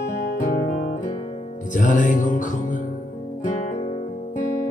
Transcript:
Det alla en gång kommer.